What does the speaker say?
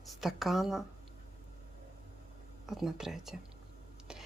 Стакана 1/3.